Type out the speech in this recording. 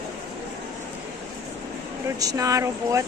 Ручна робота.